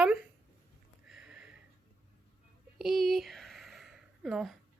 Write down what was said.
I no.